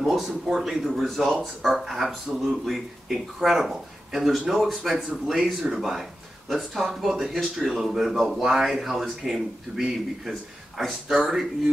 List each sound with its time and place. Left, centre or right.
0.0 s speech: centre